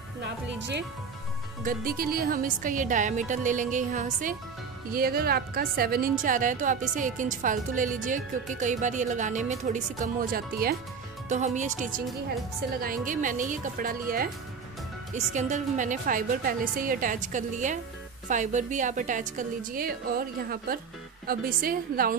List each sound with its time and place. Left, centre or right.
0.2 s a woman's voice: right